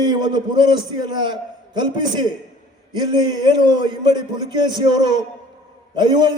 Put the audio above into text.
ಒಂದು ಪುನರ್ವಸತಿಯನ್ನ ಕಲ್ಪಿಸಿ ಇಲ್ಲಿ ಏನು ಇಮ್ಮಡಿ ಪುಲಕೇಶಿಯವರು ಐಹೊಳೆ.